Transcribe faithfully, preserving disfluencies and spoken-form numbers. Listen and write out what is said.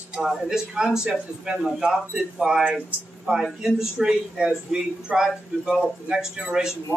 Uh, and this concept has been adopted by, by industry as we try to develop the next generation.